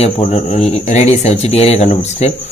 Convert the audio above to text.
போட்டு ரேடியஸை வச்சுட்டு ஏரியா கண்டுபிடிச்சிட்டு.